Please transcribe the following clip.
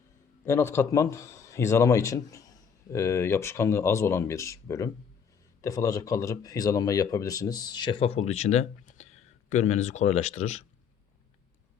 En alt katman hizalama için yapışkanlığı az olan bir bölüm. Defalarca kaldırıp hizalamayı yapabilirsiniz. Şeffaf olduğu için de görmenizi kolaylaştırır.